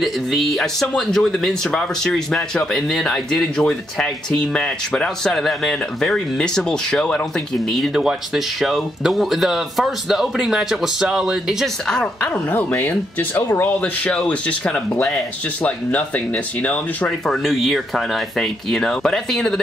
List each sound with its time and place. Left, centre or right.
0.0 s speech: centre
7.9 s speech: centre
11.9 s speech: centre
12.7 s speech: left
17.3 s speech: centre